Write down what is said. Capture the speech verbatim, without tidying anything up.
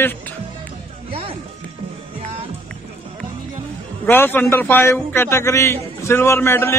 Girls under five category silver medalist.